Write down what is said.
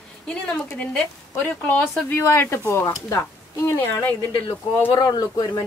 ഇനി നമുക്കിതിന്റെ ഒരു close view ആയിട്ട് പോകാം. ഇതാ ഇങ്ങനെയാണ് ഇതിന്റെ look, overall look വരുമ്പോൾ.